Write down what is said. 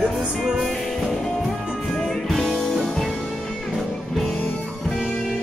In this world, you can.